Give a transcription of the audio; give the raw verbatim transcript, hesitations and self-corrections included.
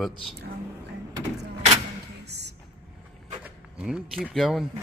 It's Oh, okay. It's in a little phone case. Mm, keep going.